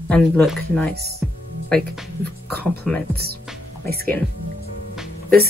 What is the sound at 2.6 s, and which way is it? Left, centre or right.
Speech, centre.